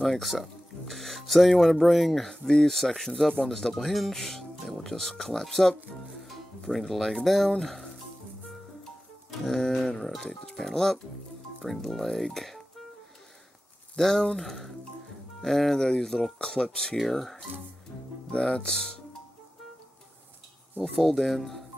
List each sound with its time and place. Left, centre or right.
0.0 s speech: centre
9.4 s speech: centre
10.2 s speech: centre
13.9 s speech: centre
16.9 s speech: centre
18.3 s speech: left
21.0 s speech: centre